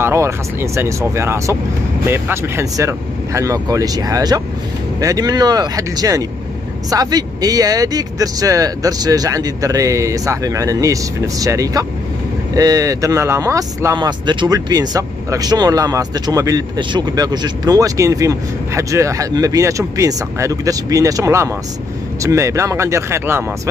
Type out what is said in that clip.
ضروري خاص الإنسان يصوفي راسو، ما يبقاش محنسر بحال ما ولا شي حاجة. هذه من واحد الجانب. صافي هي هذيك. درت جا عندي الدري صاحبي معنا النيش في نفس الشركة، درنا la masse درتو بال pince. راك شنو la masse درتو ما بين الشوك باكو جوج بنوات كاين فيهم واحد ما بيناتهم pince، هذوك درت بيناتهم la masse تما بلا ما غندير خيط la masse.